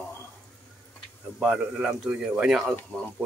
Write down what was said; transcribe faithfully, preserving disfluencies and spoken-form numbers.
Lebar duduk dalam tu je. Banyak tu. Mampu.